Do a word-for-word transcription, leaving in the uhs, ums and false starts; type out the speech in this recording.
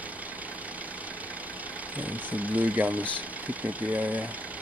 There's the Blue Gums picnic area.